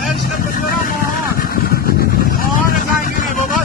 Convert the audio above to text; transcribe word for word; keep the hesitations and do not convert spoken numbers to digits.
عشق پسرم ماهان، ماهان زنگنه بابا.